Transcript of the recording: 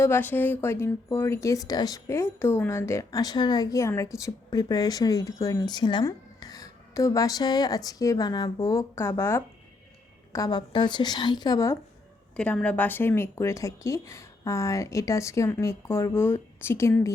বাসায় কয়দিন পর গেস্ট আসবে, তো ওনাদের আসার আগে আমরা কিছু প্রিপারেশন রেডি করে নিচ্ছিলাম। তো বাসায় আজকে বানাবো কাবাব। কাবাবটা হচ্ছে শাহি কাবাব, যেটা আমরা বাসায় মেক করে থাকি। আর এটা আজকে মেক করব চিকেন দিয়ে।